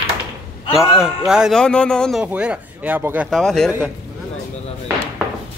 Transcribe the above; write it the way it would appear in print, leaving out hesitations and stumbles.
No, no, no, no, no fuera. Ya, porque estaba cerca.